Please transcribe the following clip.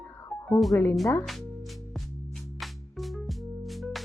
ಹೂಗಳಿಂದ.